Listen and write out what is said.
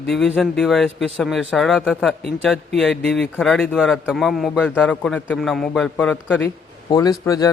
Division DYSP Sameer સાડા તથા in charge PI ડીવી Kharadi દ્વારા તમામ મોબાઈલ ધારકોને તેમના મોબાઈલ પરત કરી પોલીસ પ્રજા.